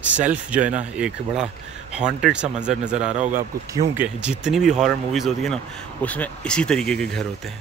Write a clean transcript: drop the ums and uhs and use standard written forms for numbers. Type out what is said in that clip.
Self जो है ना एक बड़ा हॉन्टेड सा मंज़र नज़र आ रहा होगा आपको, क्योंकि जितनी भी हॉरर मूवीज़ होती है ना उसमें इसी तरीके के घर होते हैं।